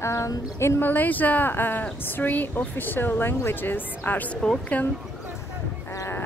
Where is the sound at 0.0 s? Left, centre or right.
Left.